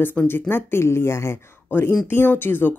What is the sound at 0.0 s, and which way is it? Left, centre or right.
Speech, left.